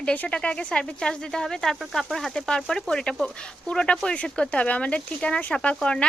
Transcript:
150 টাকা আগে service charge দিতে হবে, তারপর কাপড় হাতে পাওয়ার পরে পুরোটা পরিশোধ করতে হবে। আমাদের ঠিকানা সাপা কর্নার।